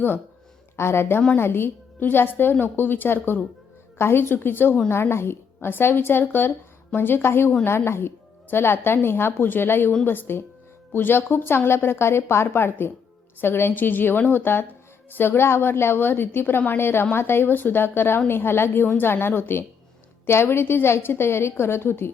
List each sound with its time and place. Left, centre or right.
0.8 s a woman's voice: left